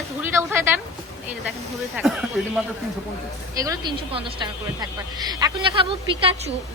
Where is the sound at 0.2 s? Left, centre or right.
Centre.